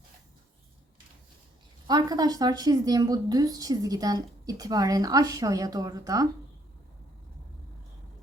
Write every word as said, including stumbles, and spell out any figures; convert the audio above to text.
Arkadaşlar, çizdiğim bu düz çizgiden itibaren aşağıya doğru da.